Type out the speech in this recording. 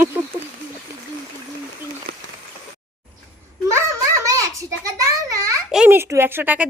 মা মা, আমায় 100 টাকা দাও না। এই মিষ্টু, 100 টাকা।